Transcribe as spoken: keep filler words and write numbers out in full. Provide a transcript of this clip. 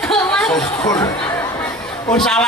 Syukur. Oh salah.